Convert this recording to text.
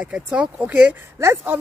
Like I talk, okay? Let's.